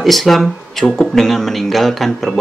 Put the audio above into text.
Islam cukup dengan meninggalkan perbuatan.